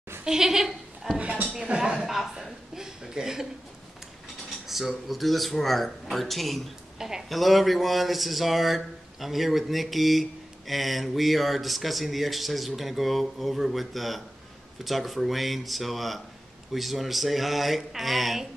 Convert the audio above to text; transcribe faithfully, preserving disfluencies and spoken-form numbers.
I got to be in the back. Awesome. Okay. So we'll do this for our, our team. Okay. Hello, everyone. This is Art. I'm here with Nikki, and we are discussing the exercises we're gonna go over with uh, photographer Wayne. So uh, we just wanted to say hi. Hi. And